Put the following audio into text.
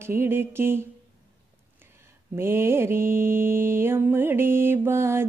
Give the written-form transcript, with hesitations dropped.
खिड़की, मेरी अमड़ी।